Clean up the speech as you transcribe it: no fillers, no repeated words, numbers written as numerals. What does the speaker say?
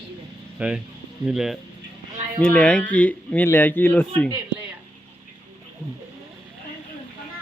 เฮ้ยมีแหละ มีแหลกี่รถซิ่ง เด่นเลยอ่ะ